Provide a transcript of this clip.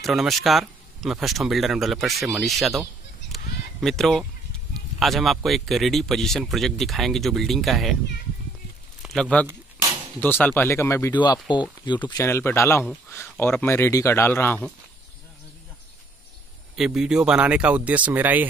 मित्रों नमस्कार, मैं first home builder and developer से मनीष यादव। मित्रों, आज हम आपको एक ready position project दिखाएंगे जो बिल्डिंग का है। लगभग 2 साल पहले का मैं वीडियो आपको यूट्यूब चैनल पर डाला हूं और अब मैं रेडी का डाल रहा हूं। ये वीडियो बनाने का उद्देश्य मेरा ये।